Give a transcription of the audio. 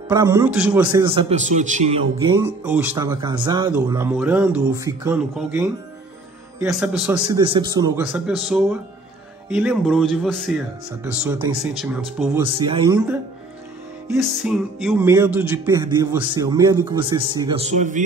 Para muitos de vocês, essa pessoa tinha alguém, ou estava casado, ou namorando, ou ficando com alguém, e essa pessoa se decepcionou com essa pessoa e lembrou de você. Essa pessoa tem sentimentos por você ainda, e sim, e o medo de perder você, o medo que você siga a sua vida.